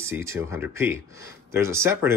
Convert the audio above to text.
C200P. There's a separate